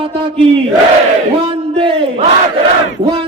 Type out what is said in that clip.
माता की। वंदे।